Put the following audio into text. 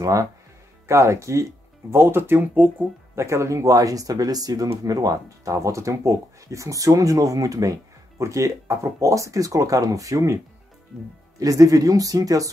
Lá, cara, que volta a ter um pouco daquela linguagem estabelecida no primeiro ato, tá? Volta a ter um pouco. E funciona de novo muito bem, porque a proposta que eles colocaram no filme, eles deveriam sim ter.